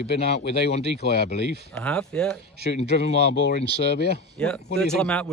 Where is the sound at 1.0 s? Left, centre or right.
Left.